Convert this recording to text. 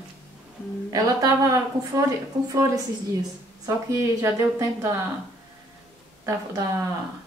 Ela tava com flor esses dias. Só que já deu tempo da.